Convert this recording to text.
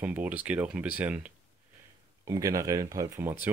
Vom Boot. Es geht auch ein bisschen um generell ein paar Informationen.